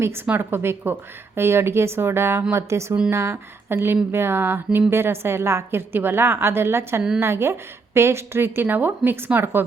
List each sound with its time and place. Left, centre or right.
0.3 s a woman's voice: right